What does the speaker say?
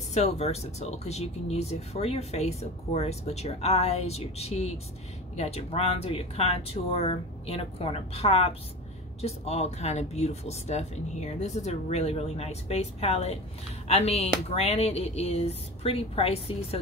So versatile because you can use it for your face, of course, but your eyes, your cheeks, you got your bronzer, your contour, inner corner pops, just all kind of beautiful stuff in here. This is a really, really nice face palette. I mean, granted, it is pretty pricey, so